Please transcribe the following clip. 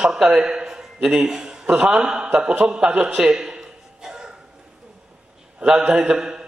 সরকারের যিনি প্রধান, তার প্রথম কাজ হচ্ছে রাজধানীতে।